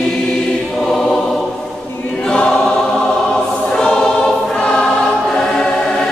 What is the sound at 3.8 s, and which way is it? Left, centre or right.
Choir, centre.